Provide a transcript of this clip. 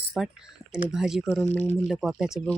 पाट आणि भाजी करून मग म्हणलं कॉप्याचं बघू.